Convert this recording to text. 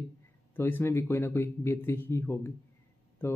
तो इसमें भी कोई ना कोई बेहतरी ही होगी। तो।